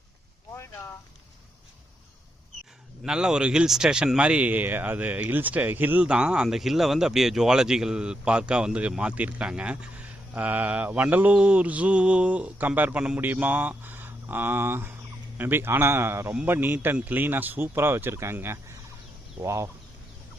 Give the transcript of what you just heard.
நல்ல ஒரு hill station மாதிரி. அது ஹில் தான். அந்த ஹில்லை வந்து அப்படியே ஜுவாலஜிக்கல் பார்க்காக வந்து மாற்றிருக்காங்க. வண்டலூர் ஜூ கம்பேர் பண்ண முடியுமா? மேபி. ஆனால் ரொம்ப நீட் அண்ட் க்ளீனாக சூப்பராக வச்சுருக்காங்க. வாவ்.